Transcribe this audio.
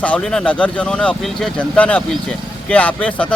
સાવલીના નગરજનોને appeal છે, જનતાને appeal છે કે આપે સતત.